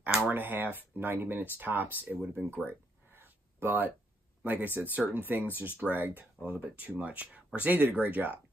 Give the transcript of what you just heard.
Hour and a half, 90 minutes tops, it would have been great. But like I said, certain things just dragged a little bit too much. Marsai did a great job.